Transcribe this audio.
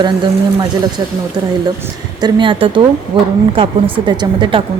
परंतु मी माझ्या लक्षात नव्हतं राहिलं, तर मी आता तो वरून कापून असं त्याच्यामध्ये टाकून.